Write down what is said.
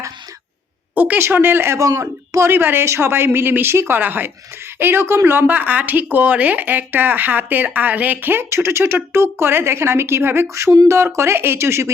Occasional এবং পরিবারে সবাই মিলেমিশেই করা হয়। এইরকম লম্বা আঠি করে একটা হাতের রেখে ছোট ছোট টুক করে দেখেন আমি কিভাবে সুন্দর করে এই চুষি।